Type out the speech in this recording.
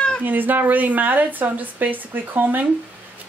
And he's not really matted, so I'm just basically combing.